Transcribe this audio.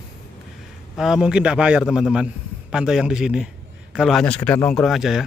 Mungkin tidak bayar teman-teman pantai yang di sini. Kalau hanya sekedar nongkrong aja ya.